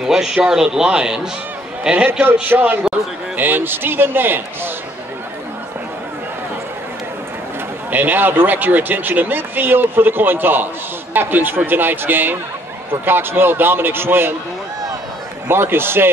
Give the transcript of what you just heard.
West Charlotte Lions, and head coach Sean and Stephen Nance. And now direct your attention to midfield for the coin toss. Captains for tonight's game, for Cox Mill, Dominic Schwinn, Marcus Say.